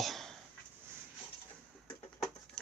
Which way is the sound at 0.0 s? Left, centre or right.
Centre.